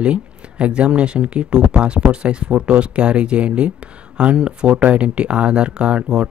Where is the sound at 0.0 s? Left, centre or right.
Right.